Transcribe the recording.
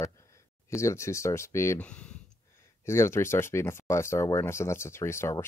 He's got a 2-star speed. He's got a 3-star speed and a 5-star awareness, and that's a 3-star.